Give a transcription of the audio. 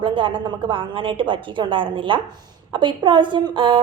കാരണം നമുക്ക് വാങ്ങാനായിട്ട് പറ്റിയിട്ടുണ്ടായിരുന്നില്ല. അപ്പോൾ ഇപ്രാവശ്യം.